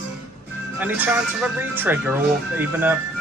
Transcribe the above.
Any chance of a retrigger or even a